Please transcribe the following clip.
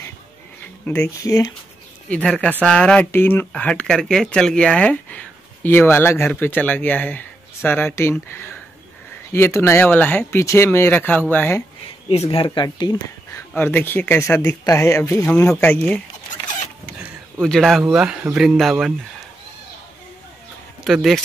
देखिए इधर का सारा टीन हट करके चल गया है, ये वाला घर पे चला गया है सारा टीन। ये तो नया वाला है, पीछे में रखा हुआ है इस घर का टीन। और देखिए कैसा दिखता है अभी हम लोग का ये उजड़ा हुआ वृंदावन। तो देख।